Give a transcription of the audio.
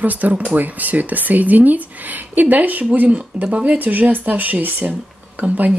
Просто рукой все это соединить. И дальше будем добавлять уже оставшиеся компоненты.